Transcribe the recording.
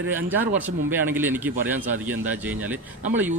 ഒരു 5-6 വർഷം മുമ്പേ ആണെങ്കിൽ എനിക്ക് പറയാൻ സാധിക്കുക എന്താ വെച്ച് കഴിഞ്ഞാൽ നമ്മൾ.